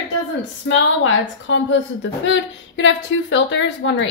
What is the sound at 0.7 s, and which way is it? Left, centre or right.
A woman's voice, left.